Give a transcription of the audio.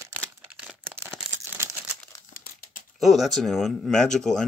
Oh, that's a new one. Magical